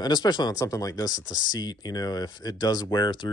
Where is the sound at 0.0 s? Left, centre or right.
Centre.